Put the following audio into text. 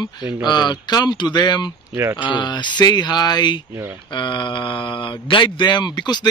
Ignore them. Come to them, Yeah, true. Say hi, guide them, because they.